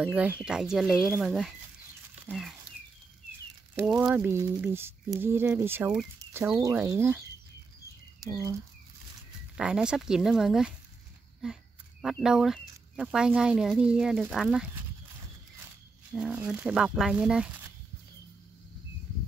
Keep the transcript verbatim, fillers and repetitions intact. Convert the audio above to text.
Mọi người, cái trái dưa lê này mọi người. À. Ủa, bị bị bị gì đấy, bị xấu xấu ấy đó. Ủa. Trái này sắp chín rồi mọi người. Đây, bắt đầu rồi, chắc vài ngày nữa thì được ăn rồi. Đó, vẫn phải bọc lại như này.